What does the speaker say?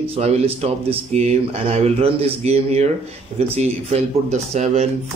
So I will stop this game and I will run this game here. You can see if I'll put the 7,